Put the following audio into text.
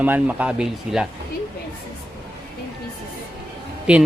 Naman maka-avail sila. 10 pieces. 10 pieces. 10.